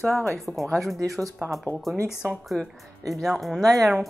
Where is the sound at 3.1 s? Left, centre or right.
Centre.